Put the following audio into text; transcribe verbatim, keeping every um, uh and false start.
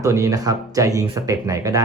ตัวนี้นะครับจะยิง step ไหนก็ได้